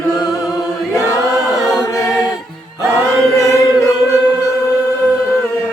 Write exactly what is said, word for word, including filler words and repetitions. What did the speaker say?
아멘. 할렐루야.